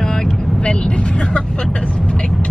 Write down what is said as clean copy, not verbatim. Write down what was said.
Väldigt bra på respekt.